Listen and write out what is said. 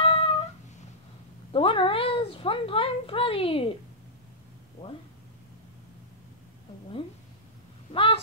The winner is Funtime Freddy. What? I win?